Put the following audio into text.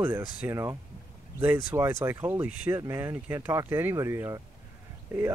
This, you know. That's why it's like, holy shit, man, you can't talk to anybody about it. Yeah.